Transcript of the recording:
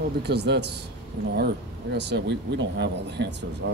Well, because that's, you know, like I said, we don't have all the answers.